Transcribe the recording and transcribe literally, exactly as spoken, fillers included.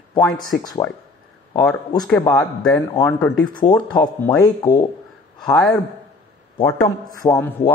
Point six five. और उसके बाद then on twenty fourth of May को higher bottom form हुआ।